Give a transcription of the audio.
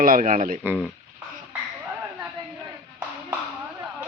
കാണല്.